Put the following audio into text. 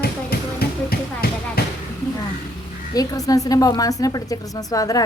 ഈ ക്രിസ്മസിന് ബൊമ്മാസിനെ പിടിച്ച് ക്രിസ്മസ് ഫാദർ.